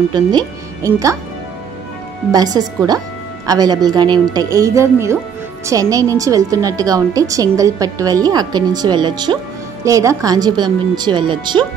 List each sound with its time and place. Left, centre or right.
0.1 s a woman's voice: centre
2.3 s a woman's voice: centre